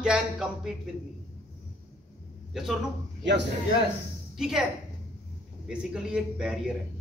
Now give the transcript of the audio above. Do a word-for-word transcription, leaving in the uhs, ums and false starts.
Can compete with me. Yes or no? Yes. Yes. ठीक है, basically एक barrier है।